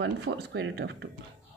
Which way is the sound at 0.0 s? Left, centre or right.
Right.